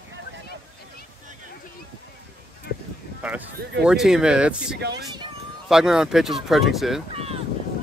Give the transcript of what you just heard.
14 minutes. 5 minute on pitch is approaching soon.